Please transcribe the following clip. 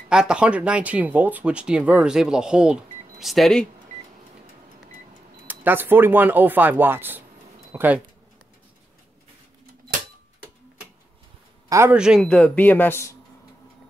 At the 119 volts, which the inverter is able to hold steady, that's 4105 watts. Okay. Averaging the BMS